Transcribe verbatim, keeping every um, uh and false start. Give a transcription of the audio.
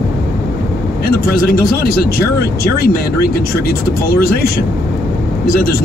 And the president goes on. He said, Gerry, gerrymandering contributes to polarization. He said there's